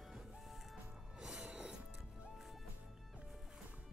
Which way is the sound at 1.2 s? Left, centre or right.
Centre.